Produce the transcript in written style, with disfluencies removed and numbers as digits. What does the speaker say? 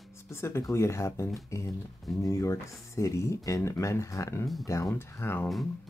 Specifically, it happened in New York City, in Manhattan, downtown.